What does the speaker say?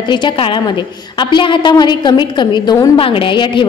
रात्रीच्या काळामध्ये आपल्या हातामध्ये कमीत कमी 2 बांगड्या या ठेवा.